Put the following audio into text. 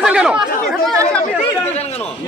কেন?